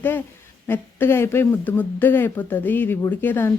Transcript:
మెత్తగా అయిపోయి ముద్దు ముద్దుగా అయిపోతుంది. ఇది ఉడికే.